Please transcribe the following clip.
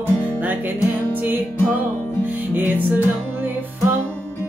Like an empty hall, it's a lonely fall.